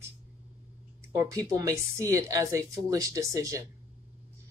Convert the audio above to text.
Or people may see it as a foolish decision.